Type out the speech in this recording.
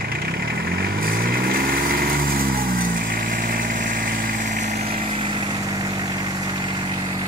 (no speech)